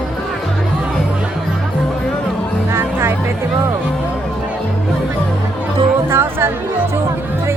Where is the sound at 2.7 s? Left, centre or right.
Right.